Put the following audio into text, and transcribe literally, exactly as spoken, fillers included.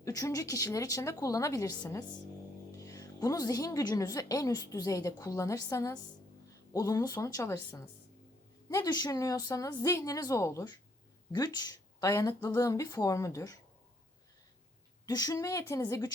Üçüncü kişiler için de kullanabilirsiniz. Bunu zihin gücünüzü en üst düzeyde kullanırsanız olumlu sonuç alırsınız. Ne düşünüyorsanız zihniniz o olur. Güç, dayanıklılığın bir formudur. Düşünme yetinizi güç.